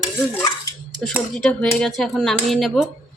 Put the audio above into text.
বুঝলে তো। সবজিটা হয়ে গেছে, এখন নামিয়ে নেব।